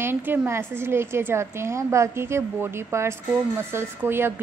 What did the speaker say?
के मैसेज लेके जाते हैं बाकी के बॉडी पार्ट्स को, मसल्स को या।